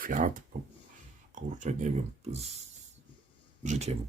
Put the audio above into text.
Świat, kurczę, nie wiem, życie w